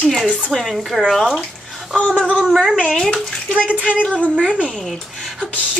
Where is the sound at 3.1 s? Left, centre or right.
Centre.